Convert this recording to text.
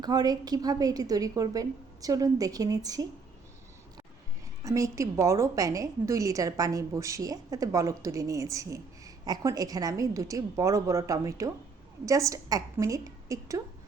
ঘরে কিভাবে এটি তৈরি করবেন চলুন দেখে নিচ্ছি। আমি একটি বড় প্যানে 2 লিটার পানি বসিয়ে তাতে বলক তুলে নিয়েছি। এখন এখানে আমি দুটি বড় বড় tomato just 1 minute একটু